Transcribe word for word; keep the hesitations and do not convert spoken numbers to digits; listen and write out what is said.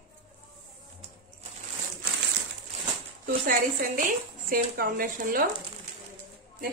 Two saris అండి same combination లో.